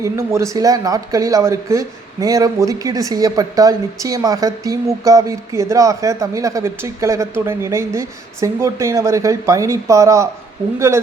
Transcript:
இன்னும் ஒரு சில நாட்களில் அவருக்கு நேரம் ஒதுக்கீடு செய்யப்பட்டால் நிச்சயமாக திமுகவிற்கு எதிராக தமிழக வெற்றிக் கழகத்துடன் இணைந்து செங்கோட்டையன் அவர்கள் பயணிப்பாரா? உங்களது.